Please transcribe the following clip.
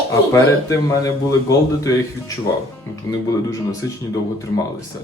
А перед тим в мене були голди, то я їх відчував. От вони були дуже насичені, довго трималися.